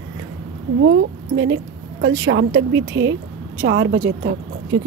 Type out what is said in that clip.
वो मैंने कल शाम तक भी थे, 4 बजे तक, क्योंकि।